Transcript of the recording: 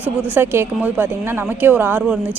புதுசாக கேட்கும் போது பார்த்திங்கன்னா நமக்கே ஒரு ஆர்வம் இருந்துச்சு.